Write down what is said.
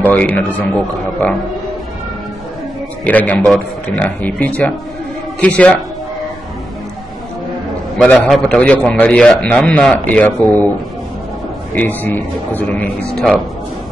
Ambayo inatuzunguka hapa, rangi ambayo tofauti na hii picha. Kisha baada ya hapo tutakuja kuangalia namna ya kuzihudumia hizi tab.